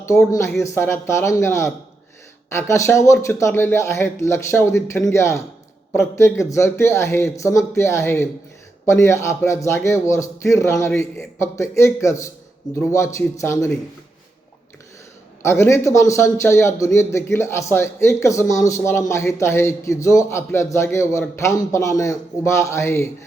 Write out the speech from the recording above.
तोड नाही साऱ्या तारांगणात. आकाशावर चितारलेल्या आहेत लक्षावधी ठिणग्या. प्रत्येक जळते आहे, चमकते आहे, पण या आपल्या जागेवर स्थिर राहणारी फक्त एकच ध्रुवाची चांदणी. अगणित माणसांच्या या दुनियेत देखील असा एकच माणूस मला माहीत आहे की जो आपल्या जागेवर ठामपणाने उभा आहे.